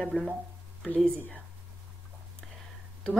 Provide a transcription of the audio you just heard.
Plaisir. Thomas.